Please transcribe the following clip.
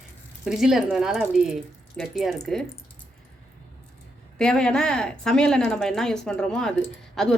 ஃப்ரிட்ஜில் இருந்ததுனால அப்படி கட்டியாக இருக்குது. தேவையான சமையல் எண்ணெய் நம்ம என்ன யூஸ் பண்ணுறோமோ அது.